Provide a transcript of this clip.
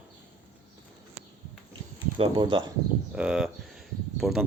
Və buradan.